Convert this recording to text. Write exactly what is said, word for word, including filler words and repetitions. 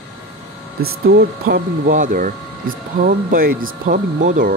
The stored pumping water is pumped by this pumping motor.